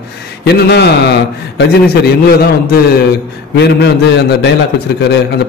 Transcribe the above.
என்னன்னா ரஜினி சார் எங்களை தான் வந்து வேணும்னே வந்து அந்த டைலாக் வச்சிருக்காரு, அந்த